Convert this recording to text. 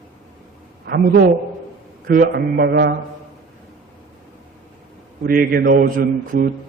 아무도 그 악마가 우리에게 넣어준 그